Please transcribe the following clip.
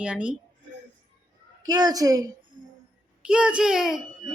বিরিয়ানি। কি হয়েছে? কি হয়েছে?